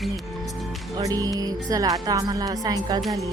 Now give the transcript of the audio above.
नाही. आणि चला, आता आम्हाला सायंकाळ झाली.